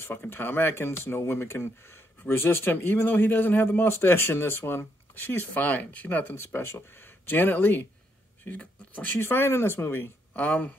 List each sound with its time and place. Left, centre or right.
0.0 s speech: left
6.4 s speech: left
9.2 s speech: left
10.3 s speech: left